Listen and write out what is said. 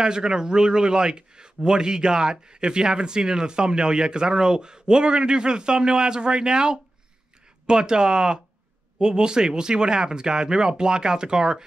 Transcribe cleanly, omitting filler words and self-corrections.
Guys are going to really, really like what he got if you haven't seen it in the thumbnail yet, because I don't know what we're going to do for the thumbnail as of right now, but we'll see. We'll see what happens, guys. Maybe I'll block out the car.